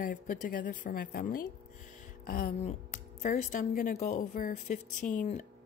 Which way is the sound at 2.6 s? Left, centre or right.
Left.